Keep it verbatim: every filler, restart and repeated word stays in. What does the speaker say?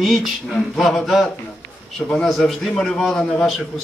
Нічна, благодатна, щоб вона завжди малювала на ваших.